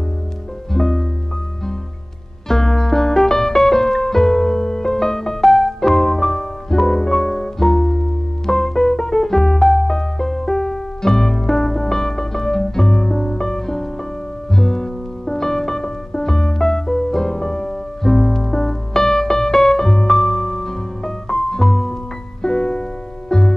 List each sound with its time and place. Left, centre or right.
0.7 s music: centre
2.4 s music: centre